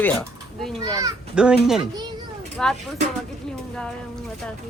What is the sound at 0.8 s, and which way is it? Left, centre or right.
Speech, centre.